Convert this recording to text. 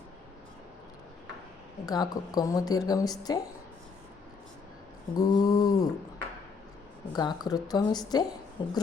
గాకు కొమ్ము దీర్ఘమిస్తే గూ, గాకు రుత్వమిస్తే.